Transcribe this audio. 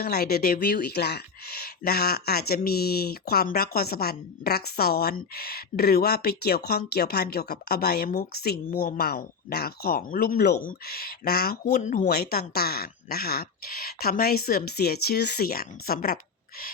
อะไร The Devil อีกละ นะคะอาจจะมีความรักความสัมพันธ์รักซ้อน หรือว่าไปเกี่ยวข้องเกี่ยวพันเกี่ยวกับอบายมุขสิ่งมัวเมานะของลุ่มหลงนะคะหุ้นหวยต่างๆนะคะ ทำให้เสื่อมเสียชื่อเสียงสำหรับ